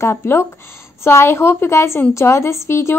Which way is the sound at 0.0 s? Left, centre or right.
Left.